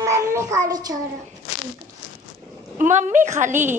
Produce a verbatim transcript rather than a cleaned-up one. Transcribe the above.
Mummy खाली छोड़ो। Mummy खाली।